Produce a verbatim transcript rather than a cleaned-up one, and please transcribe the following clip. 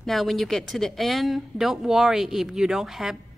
Now when you get to the end, don't worry if you don't have.